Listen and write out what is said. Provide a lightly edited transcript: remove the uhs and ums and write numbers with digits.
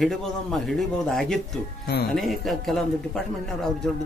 ಹಿಡಿಬಹುದಾಗಿತ್ತು. ಅನೇಕ ಕೆಲವೊಂದು ಡಿಪಾರ್ಟ್ಮೆಂಟ್ನವರು ಅವ್ರ ಜವಾಬ್ದಾರಿ.